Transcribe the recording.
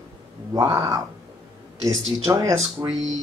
Wow, tasty toy ice cream.